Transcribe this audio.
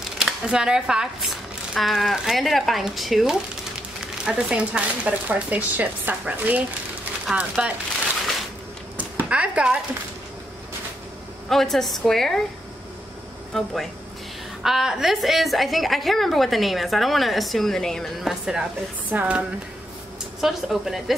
As a matter of fact, I ended up buying two at the same time, but of course they ship separately. But I've got, oh, it's a square? Oh boy. This is, I think, I can't remember what the name is. I don't want to assume the name and mess it up. It's, so I'll just open it.